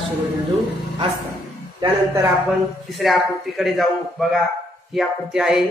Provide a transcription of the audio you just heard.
शिरोबिंदू असतात. त्यानंतर आपण तिसऱ्या आकृतीकडे जाऊ. बघा, ही आकृती आहे.